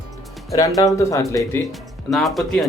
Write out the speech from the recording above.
രണ്ടാമത്തെ സാറ്റലൈറ്റ് 45.